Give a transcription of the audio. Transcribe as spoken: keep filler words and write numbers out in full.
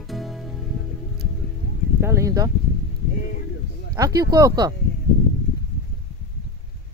Tá lindo, ó. Aqui o coco, ó.